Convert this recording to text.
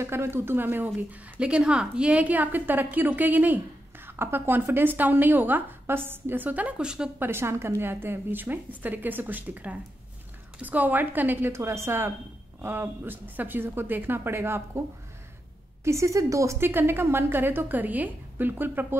चक्कर में तू तू मैं मैं होगी। लेकिन हाँ ये है कि आपकी तरक्की रुकेगी नहीं, आपका कॉन्फिडेंस डाउन नहीं होगा। बस जैसे होता है ना, कुछ लोग परेशान करने आते हैं बीच में, इस तरीके से कुछ दिख रहा है, उसको अवॉइड करने के लिए थोड़ा सा सब चीज़ों को देखना पड़ेगा आपको। किसी से दोस्ती करने का मन करे तो करिए, बिल्कुल प्रपोज।